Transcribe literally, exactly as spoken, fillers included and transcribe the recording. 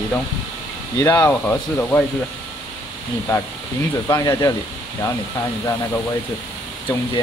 移动，移到合适的位置，你把瓶子放在这里，然后你看一下那个位置，中间。